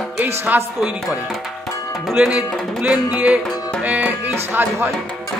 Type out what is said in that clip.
এই সাজ তৈরি করে। বুলেন দিয়ে এই সাজ হয়।